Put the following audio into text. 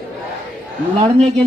लड़ने के।